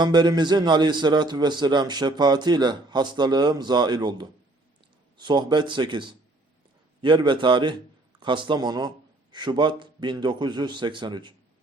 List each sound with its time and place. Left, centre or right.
0.0 s a man's voice: centre